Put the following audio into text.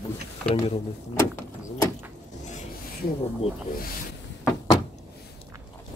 Хромированный. Все работает.